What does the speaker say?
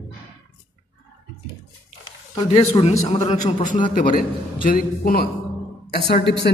তাহলে dear students, আমাদের অনেক সময় প্রশ্ন থাকতে পারে, যদি কোনো অ্যাসার্টিভ।